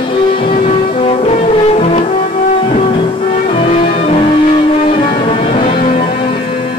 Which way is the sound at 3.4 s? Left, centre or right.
Left.